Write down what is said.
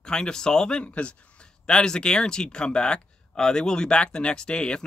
kind of solvent, because that is a guaranteed comeback. They will be back the next day, if